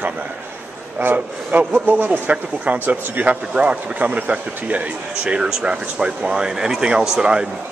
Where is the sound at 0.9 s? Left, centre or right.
Right.